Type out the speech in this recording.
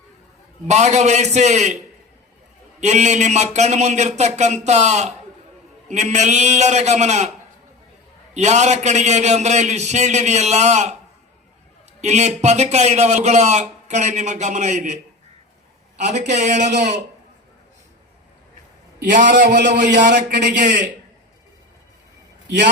ಭಾಗವಹಿಸಿ ಇಲ್ಲಿ ನಿಮ್ಮ ಕಣ್ಣು ಮುಂದಿರ್ತಕ್ಕಂಥ ನಿಮ್ಮೆಲ್ಲರ ಗಮನ ಯಾರ ಕಡೆಗೆ ಇದೆ ಅಂದ್ರೆ, ಇಲ್ಲಿ ಶೀಲ್ಡ್ ಇದೆಯಲ್ಲ, ಇಲ್ಲಿ ಪದಕ ಇದಾವಗಳ ಕಡೆ ನಿಮ್ಮ ಗಮನ ಇದೆ. ಅದಕ್ಕೆ ಹೇಳೋದು, ಯಾರ ಒಲವು ಯಾರ ಕಡೆಗೆ.